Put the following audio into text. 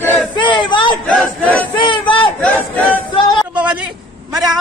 We want justice. We want justice. కుటుంబం అది. మరి.